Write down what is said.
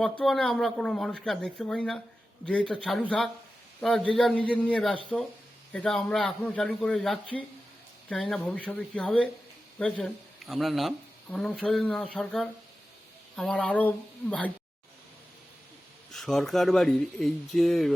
বর্তমানে আমরা কোনো মানুষকে আর দেখতে পাই না যে এটা চালু থাক। তারা যে যার নিজের নিয়ে ব্যস্ত। এটা আমরা এখনও চালু করে যাচ্ছি, জানি না ভবিষ্যতে কী হবে। বুঝেছেন? আপনার নাম? আমার নাম শৈলেন্দ্রনাথ সরকার। আমার আরও ভাই। সরকার বাড়ির এই যে